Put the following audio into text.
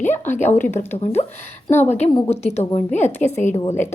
ಹಾಗೆ ಅವರಿಬ್ಬರಿಗೆ ತೊಗೊಂಡು ನಾವು ಹಾಗೆ ಮೂಗುತಿ ತೊಗೊಂಡ್ವಿ. ಅದಕ್ಕೆ ಸೈಡ್ ಓಲೆ.